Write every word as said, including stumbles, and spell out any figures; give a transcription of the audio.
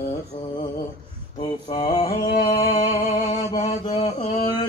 Ufa.